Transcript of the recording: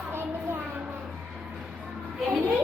Emine. Emine.